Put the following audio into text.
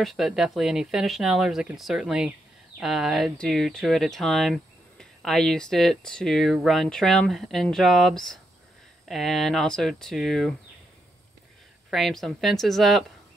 But definitely any finish nailers, it can certainly do two at a time. I used it to run trim in jobs and also to frame some fences up.